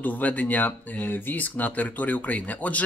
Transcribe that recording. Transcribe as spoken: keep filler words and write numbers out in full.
Введення військ на територію України. Отже,